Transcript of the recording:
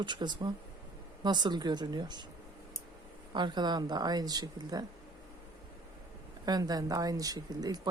Uç kısmı nasıl görünüyor? Arkadan da aynı şekilde, önden de aynı şekilde. İlk